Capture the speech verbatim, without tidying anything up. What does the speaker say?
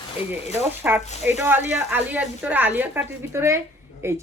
এই যে এটাও শার্ট, এটাও আলিয়া, আলিয়ার ভিতরে, আলিয়া কাটের ভিতরে। এই।